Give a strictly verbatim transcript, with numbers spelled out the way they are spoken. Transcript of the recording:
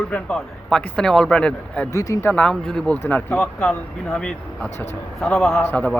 Brand পাওয়া যায়। Pakistani all ব্র্যান্ডের দুই তিনটা নাম যদি বলতেন আর কি। তাওয়াক্কাল, বিন হামিদ। আচ্ছা আচ্ছা। সাদাবাহার। সাদা।